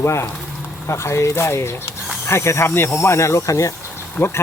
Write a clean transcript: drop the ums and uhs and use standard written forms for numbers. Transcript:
ว่าถ้าใครได้ ให้แกทำเนี่ยผมว่านะรถคันนี้รถคัน